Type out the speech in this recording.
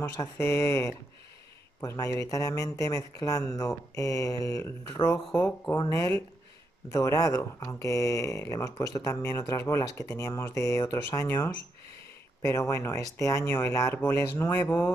A hacer pues mayoritariamente mezclando el rojo con el dorado, aunque le hemos puesto también otras bolas que teníamos de otros años, pero bueno, este año el árbol es nuevo.